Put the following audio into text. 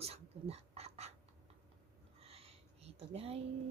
Buksan ko na. Ito guys.